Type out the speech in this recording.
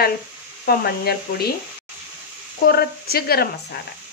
അല്പം മഞ്ഞൾപ്പൊടി, കുറച്ച് ഗരം മസാല.